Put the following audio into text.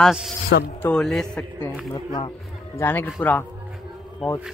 सब तो ले सकते हैं, मतलब जाने के पूरा बहुत।